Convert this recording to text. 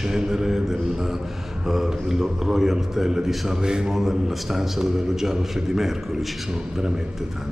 Cenere del Royal Hotel di Sanremo, nella stanza dove alloggiava Freddie Mercury. Ci sono veramente tanti.